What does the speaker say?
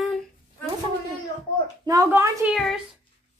I'm going in your court. No, go into yours.